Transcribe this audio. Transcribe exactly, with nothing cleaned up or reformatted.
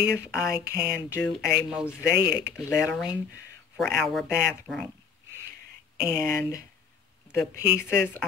If I can do a mosaic lettering for our bathroom. And the pieces